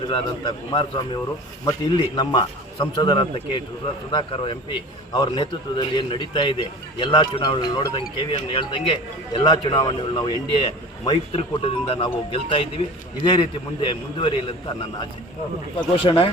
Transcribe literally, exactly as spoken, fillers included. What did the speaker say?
ಆದಂಥ ಕುಮಾರಸ್ವಾಮಿ ಅವರು ಮತ್ತು ಇಲ್ಲಿ ನಮ್ಮ ಸಂಸದರಾದ K Sudhakar M P ಅವರ ನೇತೃತ್ವದಲ್ಲಿ ಏನು ನಡೀತಾ ಇದೆ, ಎಲ್ಲ ಚುನಾವಣೆ ನೋಡಿದಂಗೆ, K V N ಹೇಳ್ದಂಗೆ ಎಲ್ಲ ಚುನಾವಣೆಗಳು ನಾವು N D A ಮೈತ್ರಿಕೂಟದಿಂದ ನಾವು ಗೆಲ್ತಾ ಇದ್ದೀವಿ. ಇದೇ ರೀತಿ ಮುಂದೆ ಮುಂದುವರಿಯಲಿ ಅಂತ ನನ್ನ ಆಸೆ. ಘೋಷಣೆ.